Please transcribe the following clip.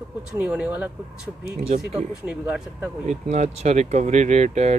तो कुछ नहीं होने वाला, कुछ भी किसी का कुछ नहीं बिगाड़ सकता कोई। इतना अच्छा रिकवरी रेट है।